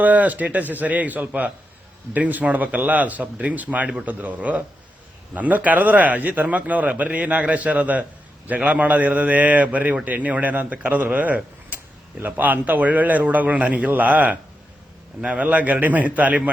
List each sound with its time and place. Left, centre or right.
0.0 s a man's voice: right